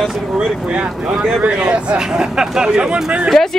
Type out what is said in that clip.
We're ready for you. Not Gabriel. Someone bring Jesse.